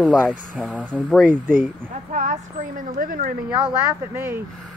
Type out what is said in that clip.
Relax, Allison. Breathe deep. That's how I scream in the living room and y'all laugh at me.